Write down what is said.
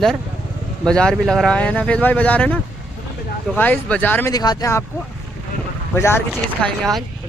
इधर बाजार भी लग रहा है ना फैज़ भाई, बाजार है ना? तो गाइस बाजार में दिखाते हैं आपको, बाजार की चीज़ खाएंगे आज।